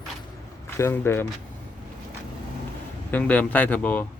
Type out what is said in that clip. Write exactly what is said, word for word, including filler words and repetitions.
เครื่องเดิม เครื่องเดิมไส้เทอร์โบ